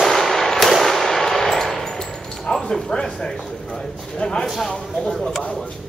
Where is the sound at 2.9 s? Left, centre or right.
Left.